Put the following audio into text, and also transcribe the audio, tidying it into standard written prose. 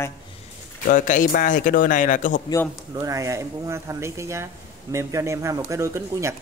Rồi KI3 thì cái đôi này là cái hộp nhôm, đôi này em cũng thanh lý cái giá mềm cho anh em ha, một cái đôi kính của Nhật.